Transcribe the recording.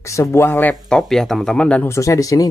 sebuah laptop ya teman-teman, dan khususnya di sini